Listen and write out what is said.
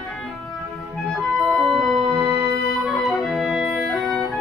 (no speech)